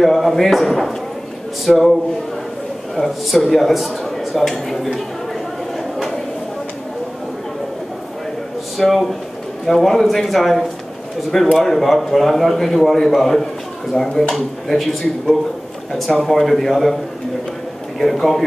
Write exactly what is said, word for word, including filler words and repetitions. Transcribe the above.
Uh, amazing. So, uh, so yeah, let's start the presentation. So now one of the things I was a bit worried about, but I'm not going to worry about it because I'm going to let you see the book at some point or the other. You know, you get a copy.